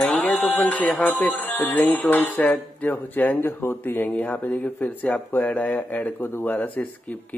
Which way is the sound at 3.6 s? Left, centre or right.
Left.